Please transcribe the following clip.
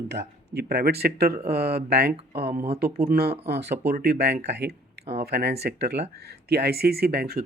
जी private sector bank महत्त्वपूर्ण supportive bank आहे finance सेक्टरला, ती ICICI बँकसुद्धा.